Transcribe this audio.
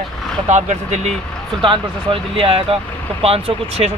प्रतापगढ़ से दिल्ली, सुल्तानपुर से सॉरी दिल्ली आया था, तो 500 कुछ 600।